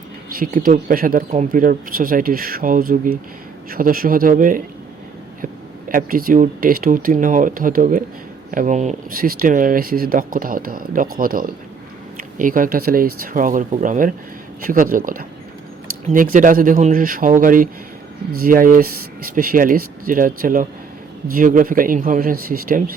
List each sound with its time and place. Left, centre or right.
0.3 s speech: right
5.9 s speech: right